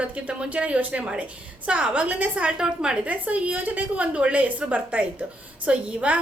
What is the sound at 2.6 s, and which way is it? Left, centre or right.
Speech, centre.